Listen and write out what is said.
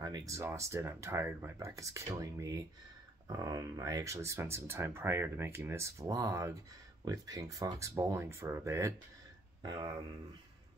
I'm exhausted. I'm tired. My back is killing me. I actually spent some time prior to making this vlog with Pink Fox bowling for a bit.